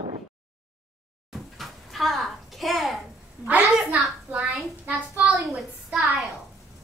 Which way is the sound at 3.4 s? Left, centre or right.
Centre.